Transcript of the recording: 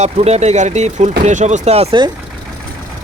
Up to date. এই গাড়িটি full fresh অবস্থা আছে।